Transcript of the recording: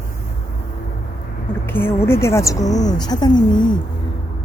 이렇게 오래돼가지고 사장님이.